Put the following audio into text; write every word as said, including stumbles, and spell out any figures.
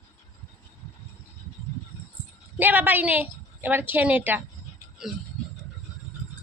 নে বাবাই নে, এবার খেয়ে নে এটা।